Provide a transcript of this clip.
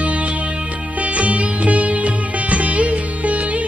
(no speech)